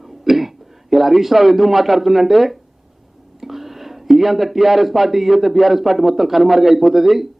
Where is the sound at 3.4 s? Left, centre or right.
Centre.